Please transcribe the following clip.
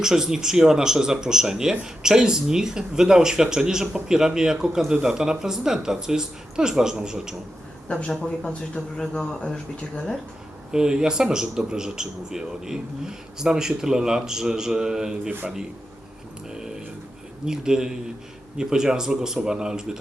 Większość z nich przyjęła nasze zaproszenie. Część z nich wyda oświadczenie, że popiera mnie jako kandydata na prezydenta, co jest też ważną rzeczą. Dobrze, a powie pan coś dobrego Elżbiecie Gelert? Ja same dobre rzeczy mówię o niej. Znamy się tyle lat, że wie pani, nigdy nie powiedziałem złego słowa na Elżbietę.